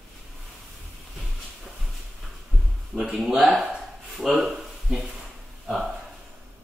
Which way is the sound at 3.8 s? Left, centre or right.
Centre.